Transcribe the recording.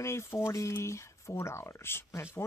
$44. We had